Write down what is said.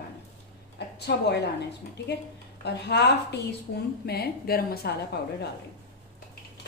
अच्छा बॉयल आना है इसमें, ठीक है। और ½ टी स्पून मैं गरम मसाला पाउडर डाल रही हूँ।